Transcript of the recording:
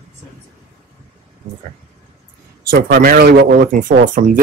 Okay. So primarily what we're looking for from